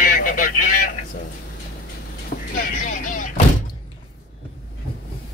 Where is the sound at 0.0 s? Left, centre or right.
Left.